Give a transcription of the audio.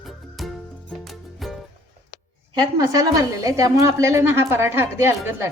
ह्यात मसाला भरलेला आहे, त्यामुळे आपल्याला ना हा पराठा अगदी अलगद.